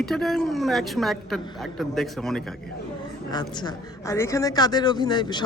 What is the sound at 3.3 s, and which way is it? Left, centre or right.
A woman's voice, centre.